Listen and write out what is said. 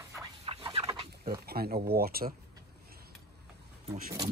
A pint of water. Wash it on.